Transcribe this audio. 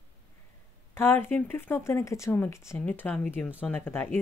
Tarifin püf noktalarını kaçırmamak için lütfen videomu sonuna kadar